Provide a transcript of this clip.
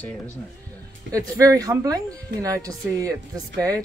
Sad, isn't it? Yeah. It's very humbling, you know, to see it this bad.